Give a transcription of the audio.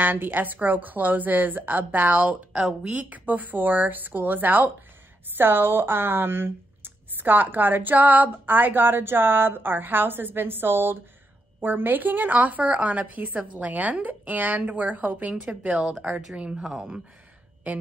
And the escrow closes about a week before school is out. So Scott got a job, I got a job, our house has been sold. We're making an offer on a piece of land and we're hoping to build our dream home in